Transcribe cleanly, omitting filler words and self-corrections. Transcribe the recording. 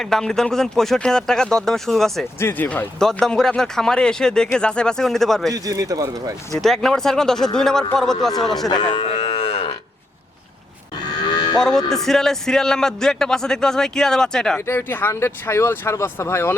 দাম নির্ধারণ করছেন 65,000 টাকা, দরদামের সুযোগ আছে। জি জি ভাই। দরদাম করে আপনার খামারে এসে দেখে যাচাই বাছাই করে নিতে পারবে। জি জি, নিতে পারবে ভাই। জি, তো এক নম্বর স্যার দর্শক, দুই নম্বর পরবর্তী বাচ্চা দর্শক দেখায়। পরবর্তী সিরিয়ালে সিরিয়াল নাম্বার 2 একটা বাচ্চা দেখতে পাচ্ছি ভাই, কি জাতের বাচ্চা এটা? এটা একটি 100 সাইওয়াল ষাঁড় বাচ্চা ভাই।